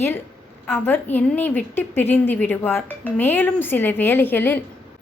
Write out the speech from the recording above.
அவர் என்னை விட்டு பிரிந்து விடுவார். மேலும் சில வேளைகளில்.